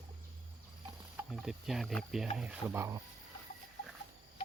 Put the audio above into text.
เด็ดหญ้าเนเปียให้คาราบาวครับ